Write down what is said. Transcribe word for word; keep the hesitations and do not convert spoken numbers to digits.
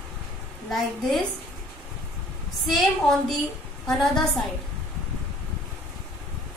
Like this. Same on the another side.